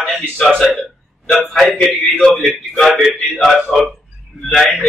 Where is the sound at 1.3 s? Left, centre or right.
Centre.